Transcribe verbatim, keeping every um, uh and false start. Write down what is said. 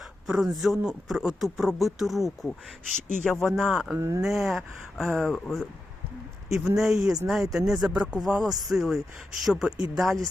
Пронзену, ту пробиту руку, і я, вона не, і в неї, знаєте, не забракувало сили, щоб і далі.